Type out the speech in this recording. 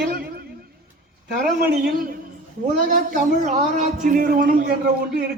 தரமணியில் உலக தமிழ் ஆராய்ச்சி நிறுவனம் என்ற ஒன்று.